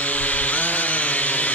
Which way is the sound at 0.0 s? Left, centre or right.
Left.